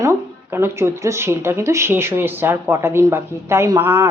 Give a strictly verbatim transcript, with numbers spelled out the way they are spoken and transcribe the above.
কেন চৈত্র সেলটা কিন্তু শেষ হয়ে এসছে, আর কটা দিন বাকি। তাই মা।